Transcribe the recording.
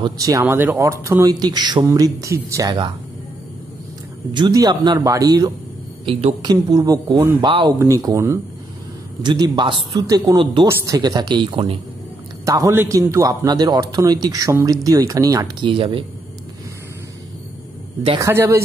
হচ্ছে আমাদের অর্থনৈতিক সমৃদ্ধির জায়গা। যদি আপনার বাড়ির এই দক্ষিণ পূর্ব কোণ বা অগ্নিকোণ যদি বাস্তুতে কোনো দোষ থেকে থাকে এই কোণে, তাহলে কিন্তু আপনাদের অর্থনৈতিক সমৃদ্ধি ওইখানেই আটকিয়ে যাবে। দেখা যাবে।